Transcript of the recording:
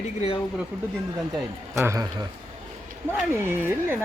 Degree ಅವು ಪೂರ food ತಿಂದು ಅಂಚ. ಹಾಂ ಹಾಂ ಹಾಂ. ಮಾಣಿ ಎಲ್ಲಿ.